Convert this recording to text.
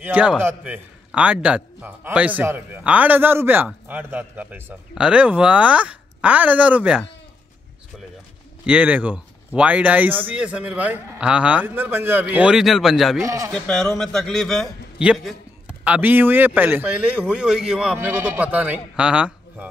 क्या बात? दांत पे। 8 दांत। हाँ, पैसे? 8,000 रुपया। 8,000 रुपया। 8 दांत का पैसा। अरे वाह, 8,000 रुपया। इसको ले जाओ। ये देखो, वाइड आइस। पंजाबी है समीर भाई। हाँ। ओरिजिनल पंजाबी है। ओरिजिनल पंजाबी। इसके पैरों में तकलीफ है। ये अभी हुई है पहले? पहले ही हुई होगी वहाँ, अपने को तो पता नहीं। हाँ।